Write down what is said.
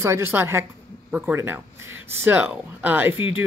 So I just thought, heck, record it now. So if you do